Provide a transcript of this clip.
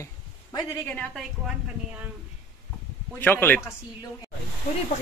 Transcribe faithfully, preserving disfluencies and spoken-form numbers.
May diri kay natay kuan kaniyang pwede Chocolate. Tayo makasilong. Pwede.